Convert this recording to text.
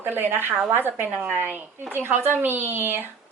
กันเลยนะคะว่าจะเป็นยังไง จริงๆเขาจะมี